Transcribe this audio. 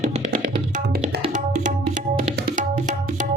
(no speech)